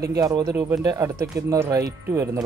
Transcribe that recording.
അല്ലെങ്കിൽ 60 രൂപേന്റെ അടുത്തേക്ക് ഇതിന് റേറ്റ് വരുന്നുള്ളൂ.